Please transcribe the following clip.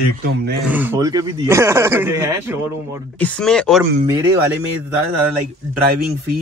एक तो हमने खोल के भी दिया है शोरूम, और इसमें और मेरे वाले में ज्यादा लाइक ड्राइविंग।